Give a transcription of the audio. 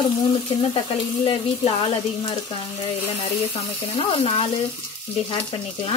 ஒரு 3 சின்ன தக்காளி, இல்லை வீட்டில் ஆள் அதிகமாக இருக்காங்க, இல்லை நிறைய சமைக்கணும்னா ஒரு 4 இப்படி ஆட் பண்ணிக்கலாம்.